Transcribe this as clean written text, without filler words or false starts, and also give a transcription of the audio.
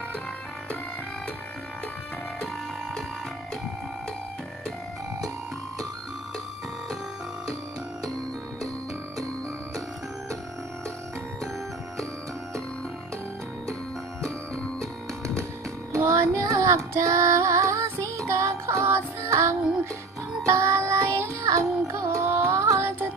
พ่อนาคจ๋า สีกาขอสั่ง น้ำตาไหลหลั่งคลอจะ